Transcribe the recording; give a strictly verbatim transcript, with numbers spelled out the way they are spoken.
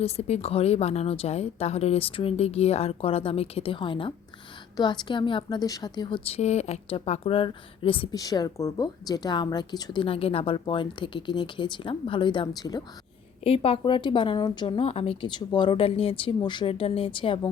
Recipe ঘরেই বানানো যায়, তাহলে রেস্টুরেন্টে গিয়ে আর কড়া দামে খেতে হয় না। তো আজকে আমি আপনাদের সাথে হচ্ছে একটা পাকোড়ার রেসিপি শেয়ার করব, যেটা আমরা কিছুদিন আগে নাবাল পয়েন্ট থেকে কিনে খেয়েছিলাম, ভালোই দাম ছিল। এই পাকোড়াটি বানানোর জন্য আমি কিছু বড় ডাল নিয়েছি, মসুরের ডাল নিয়েছি এবং